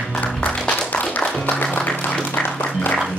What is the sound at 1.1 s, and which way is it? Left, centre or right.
Music, left.